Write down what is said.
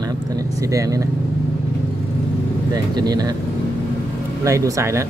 นะครับตัวนี้สีแดงนี่นะ แดงจุดนี้นะฮะ ไล่ดูสายแล้ว